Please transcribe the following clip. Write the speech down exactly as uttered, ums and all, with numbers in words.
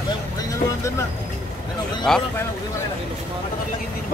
ආ?